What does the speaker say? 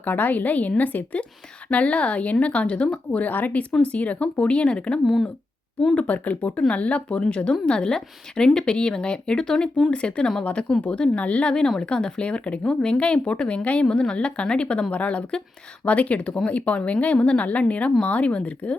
கடாயில் எண்ணெய் சேர்த்து நல்லா எண்ணெய் காஞ்சதும் ஒரு 1/2 டீஸ்பூன் சீரகம், பொடியை நறுக்குன 3 பூண்டு பற்கள் போட்டு நல்லா பொரிஞ்சதும் அதில் 2 பெரிய வெங்காயம் எடுத்தோடனே பூண்டு சேர்த்து நம்ம வதக்கும் போது நல்லாவே நம்மளுக்கு அந்த ஃப்ளேவர் கிடைக்கும். வெங்காயம் போட்டு வெங்காயம் வந்து நல்லா கண்ணாடி பதம் வர அளவுக்கு வதக்கி எடுத்துக்கோங்க. இப்போ வெங்காயம் வந்து நல்லா நிறம் மாறி வந்திருக்கு.